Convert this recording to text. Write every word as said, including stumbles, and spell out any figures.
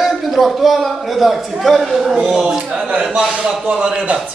Pentru actuala redacție. Care ne O remarcă la actuala redacție.